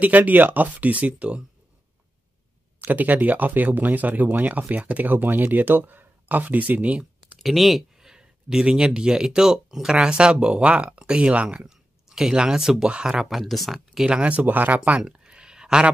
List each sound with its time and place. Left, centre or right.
0.0 s speech: right
2.8 s speech: right
7.3 s a sound: centre
8.1 s speech: centre
11.6 s speech: centre
14.0 s speech: centre
14.3 s speech: right
15.0 s a sound: centre